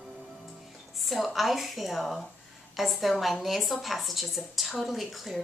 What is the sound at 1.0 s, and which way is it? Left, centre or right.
A woman's voice, centre.